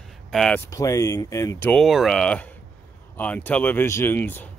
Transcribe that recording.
as playing Endora on television's